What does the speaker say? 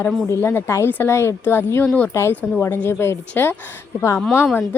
முடியல. அந்த டைல்ஸ் எல்லாம் எடுத்து அதுலேயும் வந்து ஒரு டைல்ஸ் வந்து உடஞ்சே போயிடுச்சு. இப்போ அம்மா வந்து.